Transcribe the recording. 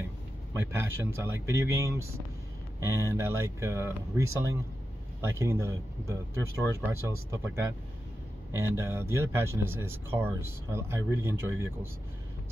My passions. I like video games, and I like reselling, like hitting the thrift stores, garage sales, stuff like that. And the other passion is cars. I really enjoy vehicles.